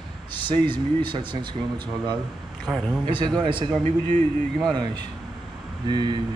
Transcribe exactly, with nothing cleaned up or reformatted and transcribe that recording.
seis mil e setecentos quilômetros rodados. Caramba. Esse é do, esse é do amigo de, de Guimarães. De...